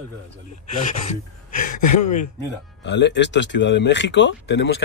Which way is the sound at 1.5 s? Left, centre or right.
Left.